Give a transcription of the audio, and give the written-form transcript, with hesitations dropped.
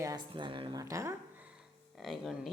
వేస్తున్నాను అనమాట. ఇగోండి.